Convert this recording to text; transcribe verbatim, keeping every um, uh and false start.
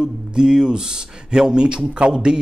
Deus, realmente um caldeirão.